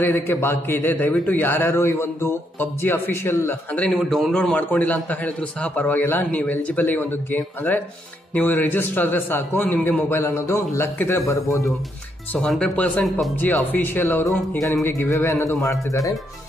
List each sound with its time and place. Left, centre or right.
0.0 s a man's voice: left
1.7 s a man's voice: left
3.9 s a man's voice: centre
4.5 s a man's voice: left
8.4 s a man's voice: left
10.2 s a man's voice: left
11.1 s a man's voice: left
12.4 s speech: centre
12.7 s a man's voice: left
14.6 s a man's voice: left